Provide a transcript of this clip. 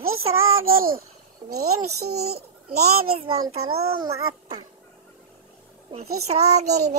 مفيش راجل بيمشي لابس بنطلون مقطع، مفيش راجل.